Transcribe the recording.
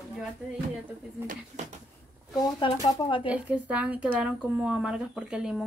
Yo ya te dije, ya te fui sincera. ¿Cómo están las papas, Matías? Es que quedaron como amargas porque el limón.